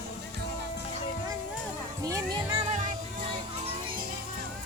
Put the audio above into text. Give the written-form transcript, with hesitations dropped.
มีน มีนมา มา